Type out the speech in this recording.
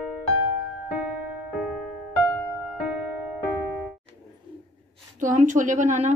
तो हम छोले बनाना।